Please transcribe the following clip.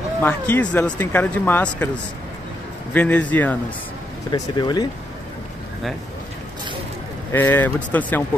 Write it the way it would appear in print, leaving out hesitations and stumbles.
Marquises, elas têm cara de máscaras venezianas. Você percebeu ali? Né? Vou distanciar um pouco.